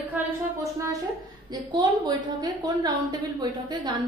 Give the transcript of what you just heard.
অনেক সময় প্রশ্ন আসে যে কোন বৈঠকে, কোন রাউন্ড টেবিল বৈঠকে গান্ধী